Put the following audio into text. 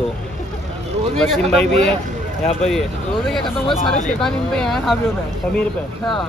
वसीम भाई भी है यहाँ पर। ये रोजे के खत्म हुए सारे शैतान इन पे हैं, हावी होना है समीर पे। हाँ।